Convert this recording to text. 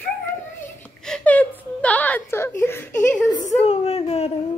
It's not. It is. Oh my god.